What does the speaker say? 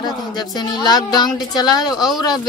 जब से नहीं लॉकडाउन चला है और अब।